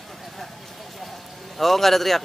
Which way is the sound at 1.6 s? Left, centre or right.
Centre.